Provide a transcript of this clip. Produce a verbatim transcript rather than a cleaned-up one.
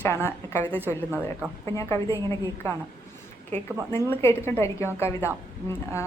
ആണ് കവിത ചൊല്ലുന്നത് കേട്ടോ. അപ്പം ഞാൻ കവിത ഇങ്ങനെ കേൾക്കുകയാണ്. കേൾക്കുമ്പോൾ നിങ്ങൾ കേട്ടിട്ടുണ്ടായിരിക്കും ആ കവിത.